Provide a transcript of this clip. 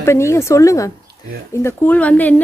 இப்போ நீங்கள் சொல்லுங்க, இந்த கூழ் வந்து என்ன?